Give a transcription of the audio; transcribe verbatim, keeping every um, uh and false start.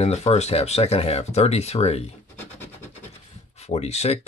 In the first half, second half, thirty-three, forty-six.